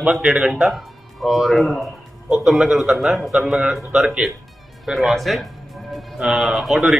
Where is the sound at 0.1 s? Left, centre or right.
Centre.